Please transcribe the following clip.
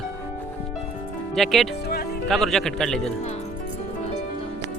Jacket का बरं jacket काढलंय त्यानं?